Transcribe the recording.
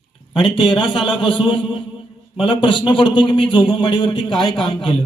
आणि 13 सालापासून मला प्रश्न पडतो की मी जोगमवाडीवरती काय काम केलं.